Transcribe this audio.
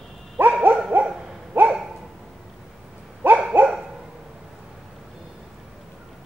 (no speech)